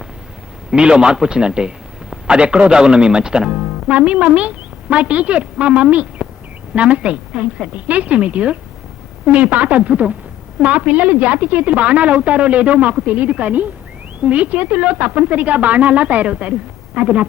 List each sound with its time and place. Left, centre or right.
0.7 s a man's voice: right